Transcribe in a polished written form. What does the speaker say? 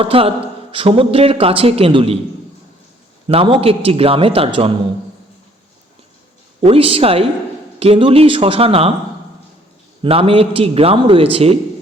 অর্থাৎ সমুদ্রের কাছে কেঁদুলি নামক একটি গ্রামে তার জন্ম। উড়িষ্যায় কেঁদুলি শ্মশানা নামে একটি গ্রাম রয়েছে।